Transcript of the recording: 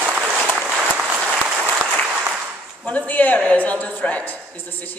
One of the areas under threat is the city